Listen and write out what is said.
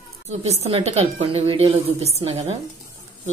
చూపిస్తున్నట్టు కలుపుకోండి, వీడియోలో చూపిస్తున్నా కదా.